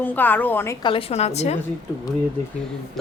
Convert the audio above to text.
ঝুমকা আরো অনেক কালেকশন আছে। একটু ঘুরিয়ে দেখিয়ে দিন।